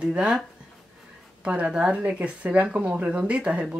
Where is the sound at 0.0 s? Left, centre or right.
Centre.